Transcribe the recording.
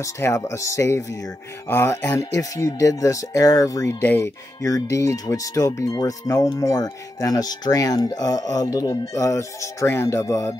Have a Savior. And if you did this every day, your deeds would still be worth no more than a strand, a little strand of a